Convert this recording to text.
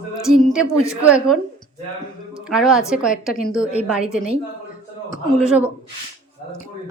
তিনটে পুচকু এখন, আরও আছে কয়েকটা কিন্তু এই বাড়িতে নেই, ওগুলো সব।